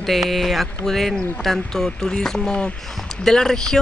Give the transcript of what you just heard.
Acuden tanto turismo de la región.